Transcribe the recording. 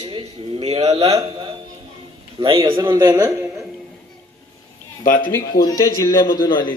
मिळाला नाही असं म्हणताय ना? बातमी कोणत्या जिल्ह्यामधून आली?